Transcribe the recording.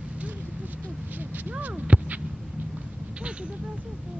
No!